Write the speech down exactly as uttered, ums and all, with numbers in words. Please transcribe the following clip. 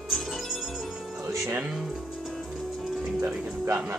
Potion. I think that we could have gotten that.